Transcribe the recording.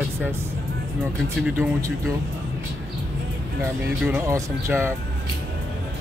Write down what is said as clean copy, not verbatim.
Success. You know, continue doing what you do. You know what I mean? You're doing an awesome job.